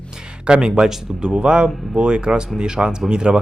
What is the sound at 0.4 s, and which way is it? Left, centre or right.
Speech, right.